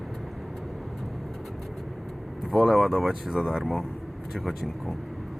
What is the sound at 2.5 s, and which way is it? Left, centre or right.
Speech, centre.